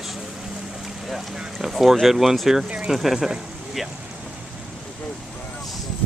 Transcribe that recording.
Got four good ones here. Yeah.